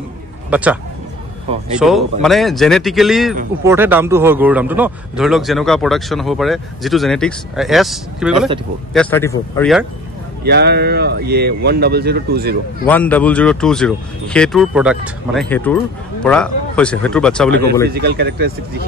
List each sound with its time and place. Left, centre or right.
0.5 s speech: centre
1.8 s a man's voice: centre
10.4 s speech: right
12.8 s a man's voice: centre
17.8 s speech: right